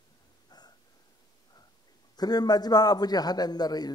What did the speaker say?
그러면 마지막 아버지 하나님 나라.